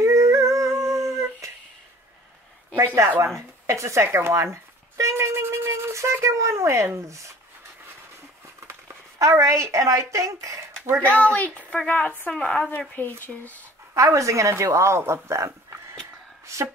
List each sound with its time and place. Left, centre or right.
0.0 s a sound: right
1.0 s dog: right
2.7 s speech: right
8.5 s speech: right
11.0 s a woman's voice: left
13.9 s a woman's voice: right
15.2 s a sound: right